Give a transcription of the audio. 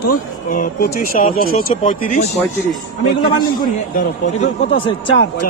25 আর 10 হচ্ছে 35। 35। আমি এগুলো বান্ডিল করি। দাঁড়াও, 35। কত আছে? 4।